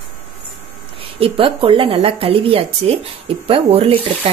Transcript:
இப்போ கொள்ளை நல்லா கழுவியாச்சு. இப்போ 1 லிட்டர்.